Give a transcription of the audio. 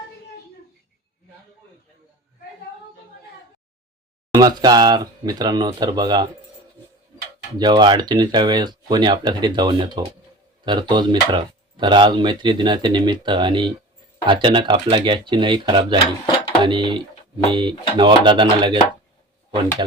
नमस्कार मित्रांनो, तर बघा, जेव्हा अडचणीच्या वेळेस कोणी आपल्यासाठी धावून येतो तर तोच मित्र. तर आज मैत्री दिनाच्या निमित्त आणि अचानक आपला गॅसची नळी खराब झाली आणि मी नवाबदादांना लगेच फोन केला.